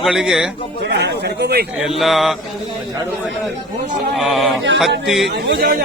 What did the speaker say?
ಗಳಿಗೆ ಎಲ್ಲ ಹತ್ತಿ.